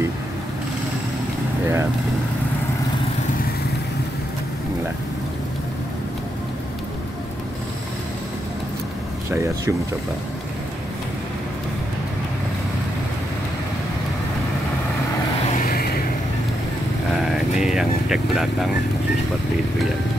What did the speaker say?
Ya, inilah. Saya zoom coba. Nah, ini yang dek belakang masih seperti itu ya.